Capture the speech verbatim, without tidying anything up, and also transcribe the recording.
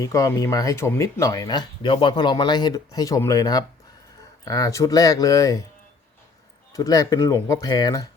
นี้ก็มีมาให้ชมนิดหน่อยนะ เดี๋ยวบอยพระรองมาไล่ให้ให้ชมเลยนะครับ อ่าชุดแรกเลย ชุดแรกเป็นหลวงพ่อแพรนะ